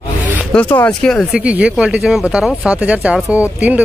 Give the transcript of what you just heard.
दोस्तों आज की अलसी की ये क्वालिटी जो मैं बता रहा हूँ 7,403।